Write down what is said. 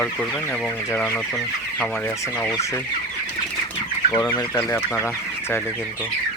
করবেন এবং যারা নতুন খামারে আছেন অবশ্যই গরমের কালে আপনারা চাইলে কিন্তু।